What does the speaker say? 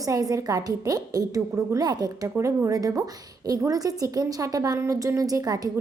সাইজের কাঠিতে এই টুকরোগুলো এক একটা করে ভরে দেবো। এগুলো যে চিকেন সাটে বানানোর জন্য যে কাঠিগুলো।